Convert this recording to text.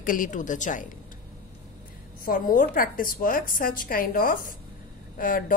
To the child. For more practice work, such kind of